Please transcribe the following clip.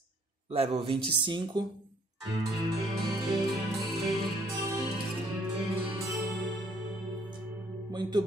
Level 25. Muito